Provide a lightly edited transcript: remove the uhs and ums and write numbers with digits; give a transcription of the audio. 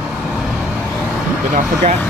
Then I forgot.